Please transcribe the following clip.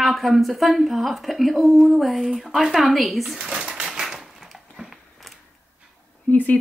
Now comes the fun part of putting it all away. I found these. Can you see